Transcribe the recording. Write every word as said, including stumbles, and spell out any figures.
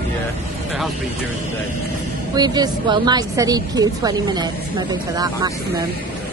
Yeah, it has been during the day. We've just, well, Mike said he'd queue twenty minutes, maybe for that maximum.